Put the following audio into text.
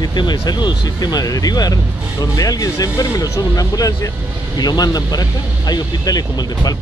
Sistema de salud, un sistema de derivar, donde alguien se enferma, lo sube a una ambulancia y lo mandan para acá. Hay hospitales como el de Palpa.